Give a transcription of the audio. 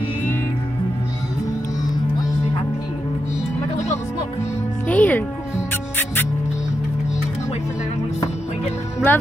Why does he have pee? Oh my god, look at all the smoke. Aiden. Wait for them. I want to wait, get Love.